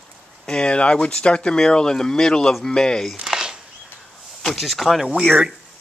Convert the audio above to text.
And I would start the mural in the middle of May, which is kind of weird.